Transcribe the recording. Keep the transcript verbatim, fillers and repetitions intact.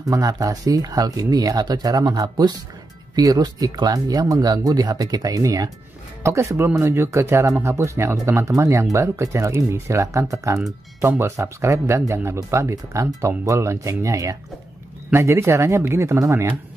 Mengatasi hal ini ya, atau cara menghapus virus iklan yang mengganggu di H P kita ini ya. Oke, sebelum menuju ke cara menghapusnya, untuk teman-teman yang baru ke channel ini, silahkan tekan tombol subscribe dan jangan lupa ditekan tombol loncengnya ya. Nah, jadi caranya begini teman-teman ya.